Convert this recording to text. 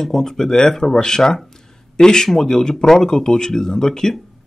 Encontra o PDF para baixar este modelo de prova que eu estou utilizando aqui.